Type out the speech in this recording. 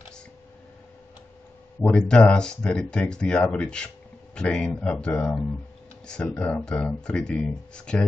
What it does, that it takes the average plane of the 3D sketch.